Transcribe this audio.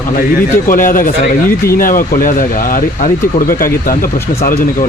ಅಲ್ಲ, ಈ ರೀತಿ ಕೊಲೆ ಆದಾಗ ಸರ್, ಈ ರೀತಿ ಹೀನಾಯವಾಗಿ ಕೊಲೆ ಆದಾಗ ಆ ರೀತಿ ಕೊಡಬೇಕಾಗಿತ್ತ ಅಂತ ಪ್ರಶ್ನೆ ಸಾರ್ವಜನಿಕ.